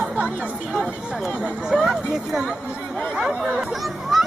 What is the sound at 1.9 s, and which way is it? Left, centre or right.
Speech, centre.